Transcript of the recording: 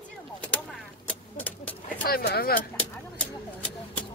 太猛啦！